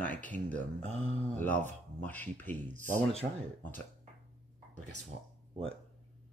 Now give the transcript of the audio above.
United Kingdom love mushy peas. Well, I want to try it. Well, guess what? What?